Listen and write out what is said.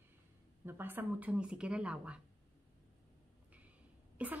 No pasa mucho ni siquiera el agua. Esa es